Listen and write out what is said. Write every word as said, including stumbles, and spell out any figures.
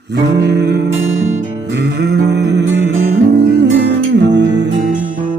Mm-hmm.